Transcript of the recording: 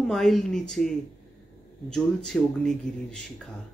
Mile নিচে জ্বলছে অগ্নিগিরির শিখা।